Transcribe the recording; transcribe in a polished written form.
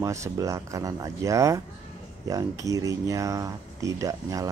Sebelah kanan aja, yang kirinya tidak nyala.